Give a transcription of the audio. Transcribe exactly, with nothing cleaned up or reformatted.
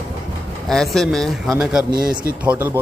ऐसे में हमें करनी है इसकी थ्रोटल।